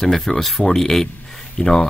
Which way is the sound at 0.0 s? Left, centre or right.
Centre.